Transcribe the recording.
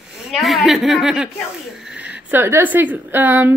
No, I'd probably kill you. So it does take